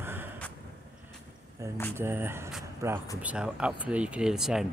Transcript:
And Browcombe, so hopefully you can hear the sound.